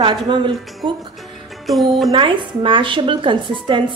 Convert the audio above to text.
Rajma will cook to nice mashable consistency.